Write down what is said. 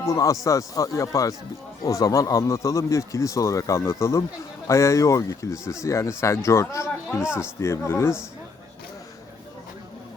Bunu asla yaparsın. O zaman anlatalım, bir kilise olarak anlatalım. Aya Yorgi Kilisesi, yani St. George Kilisesi diyebiliriz.